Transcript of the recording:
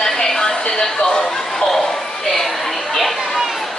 Okay, onto the gold pole. Thank you.